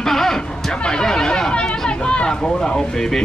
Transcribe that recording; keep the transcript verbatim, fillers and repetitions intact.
百二，两百块来啦，两百块啦，哦，白买。